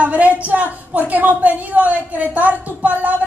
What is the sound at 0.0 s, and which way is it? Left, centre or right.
A woman's voice, right.